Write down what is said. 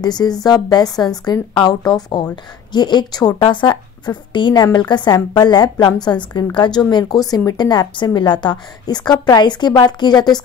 This is the best sunscreen out of all. ये एक छोटा सा 15 ml का सैंपल है प्लम सनस्क्रीन का, जो मेरे को सिमिटन ऐप से मिला था। इसका प्राइस की बात की जाए तो।